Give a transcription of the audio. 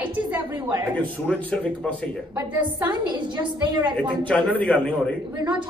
Light is everywhere. لیکن سورج صرف اک پاسے ہی ہے۔ But the sun is just there at one ایتھے چانن دی گل نہیں ہو رہی۔ We're not.